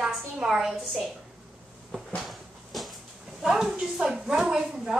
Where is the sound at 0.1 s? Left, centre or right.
Centre.